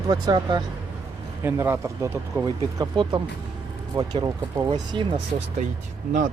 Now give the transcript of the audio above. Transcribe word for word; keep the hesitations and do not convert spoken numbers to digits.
двадцять, генератор додатковий під капотом, блокировка по осі, насос стоїть на.